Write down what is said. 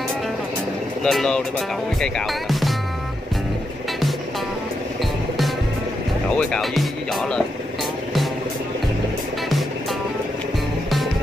Lên lô để mà cẩu cái cây cào này nè. Cẩu cây cào dưới vỏ lên.